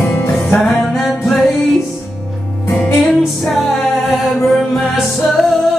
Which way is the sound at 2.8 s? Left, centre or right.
Centre.